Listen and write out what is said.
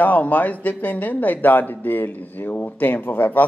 Mas dependendo da idade deles, o tempo vai passando.